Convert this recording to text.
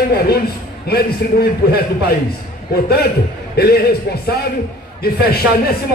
Em Guarulhos, não é distribuído para o resto do país. Portanto, ele é responsável de fechar nesse momento.